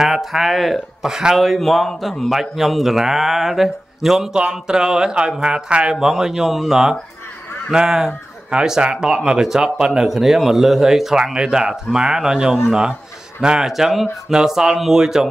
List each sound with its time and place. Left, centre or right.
0.0 s speech: centre
5.9 s speech: centre